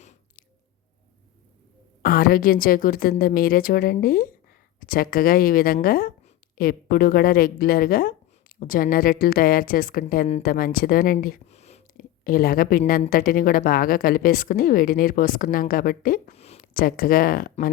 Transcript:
ఆరోగ్యం చేకూరుతుందో మీరే చూడండి. చక్కగా ఈ విధంగా ఎప్పుడు కూడా రెగ్యులర్గా జొన్న రొట్టెలు తయారు చేసుకుంటే ఎంత మంచిదోనండి. ఇలాగ పిండి అంతటిని కూడా బాగా కలిపేసుకుని వేడి నీరు పోసుకున్నాం కాబట్టి చక్కగా మన.